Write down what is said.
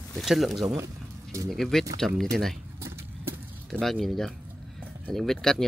Về chất lượng giống thì những cái vết trầm như thế này, các bác nhìn thấy chưa? Những vết cắt như.